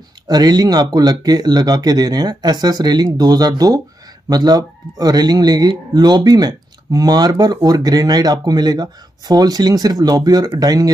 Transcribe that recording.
Railing आपको लगा के दे रहे हैं, SS railing 2002 मतलब रेलिंग लेगी। लॉबी में मार्बल और ग्रेनाइट आपको मिलेगा। फॉल सीलिंग सिर्फ लॉबी और डाइनिंग।